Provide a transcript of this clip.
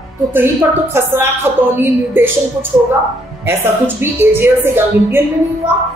तो कहीं पर तो खसरा खतौनी म्यूटेशन कुछ होगा, ऐसा कुछ भी एजेएल से यंग इंडियन में नहीं हुआ।